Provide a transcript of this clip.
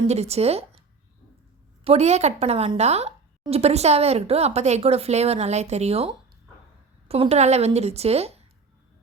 வெந்துடுச்சு. பொடியாக கட் பண்ண வேண்டாம், கொஞ்சம் பெருசாகவே இருக்கட்டும். அப்போ தான் எக்கோட ஃப்ளேவர் நல்லா தெரியும். இப்போ முட்டை நல்லா வெந்துடுச்சு.